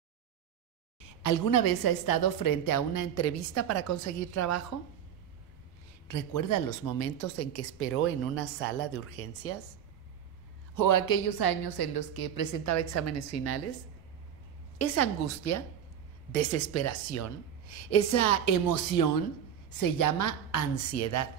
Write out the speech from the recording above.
¿Alguna vez ha estado frente a una entrevista para conseguir trabajo? ¿Recuerda los momentos en que esperó en una sala de urgencias? ¿O aquellos años en los que presentaba exámenes finales? Esa angustia, desesperación, esa emoción se llama ansiedad.